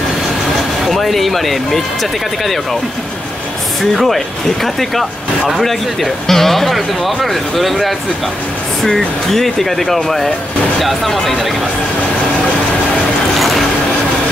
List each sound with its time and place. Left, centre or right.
0.8 s speech: centre
3.9 s speech: centre
6.2 s speech: centre
13.4 s a sound: centre